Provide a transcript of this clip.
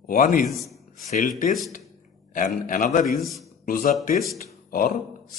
One is cell test and another is closure test or